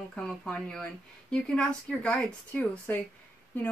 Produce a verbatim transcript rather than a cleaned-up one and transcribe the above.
Will come upon you. And you can ask your guides too. Say, you know,